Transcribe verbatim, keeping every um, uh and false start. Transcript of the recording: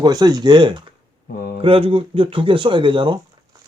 거였어 이게. 어. 그래가지고 이제 두 개 써야 되잖아.